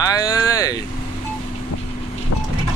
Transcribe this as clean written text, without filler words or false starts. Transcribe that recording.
Nej.